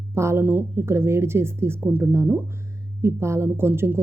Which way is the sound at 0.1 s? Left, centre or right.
Right.